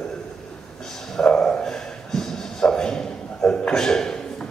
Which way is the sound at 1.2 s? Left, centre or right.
Centre.